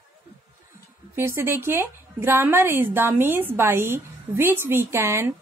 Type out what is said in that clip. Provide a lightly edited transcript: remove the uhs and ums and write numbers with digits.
फिर से देखिए, grammar is the means by which we can